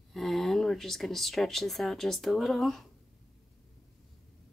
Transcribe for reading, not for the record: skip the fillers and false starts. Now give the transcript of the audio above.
And we're just going to stretch this out just a little.